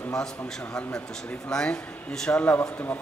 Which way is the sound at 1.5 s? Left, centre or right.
Centre.